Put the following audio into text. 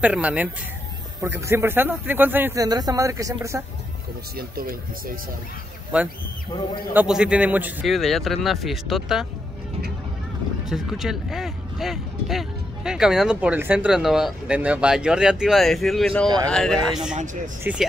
Permanente. Porque siempre está, ¿no? ¿Tiene cuántos años tendrá esta madre que siempre está? Como 126 años. Bueno. No, pues sí tiene muchos. Sí, de allá traen una fiestota. Se escucha el. Caminando por el centro de Nueva York, ya te iba a decir, güey, no, Chicago, güey, no manches. Sí.